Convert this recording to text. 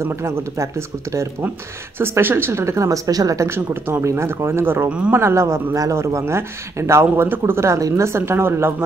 மட்டும் நாங்கள் கொஞ்சம் ப்ராக்டிஸ் கொடுத்துட்டே இருப்போம். ஸோ ஸ்பெஷல் சில்ட்ரனுக்கு நம்ம ஸ்பெஷல் அட்டென்ஷன் கொடுத்தோம் அப்படின்னா அந்த குழந்தைங்க ரொம்ப நல்லா மேலே வருவாங்க. அண்ட் அவங்க வந்து கொடுக்குற அந்த இன்னசென்ட்டான ஒரு லவ்.